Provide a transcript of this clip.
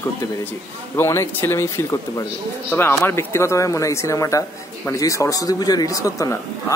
করতে পেরেছি এবং অনেক ছেলে মেয়ে ফিল করতে পারবে। তবে আমার ব্যক্তিগতভাবে মনে হয় এই সিনেমাটা মানে যদি সরস্বতী পুজো রিলিজ করতো না,